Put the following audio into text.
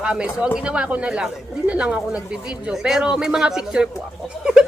Kami. So, ang ginawa ko na lang, hindi na lang ako nagbibideo. Pero may mga picture po ako.